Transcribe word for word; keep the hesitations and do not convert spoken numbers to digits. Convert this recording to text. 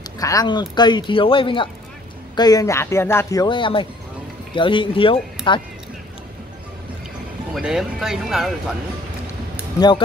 Khả năng cây thiếu ấy Vinh ạ. Cây nhả tiền ra thiếu ấy em ơi. Kiểu gì cũng thiếu. Thật. Không phải đếm, cây lúc nào nó được chuẩn. Nhiều cây.